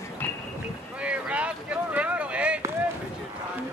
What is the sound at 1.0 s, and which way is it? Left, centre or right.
Boat, right.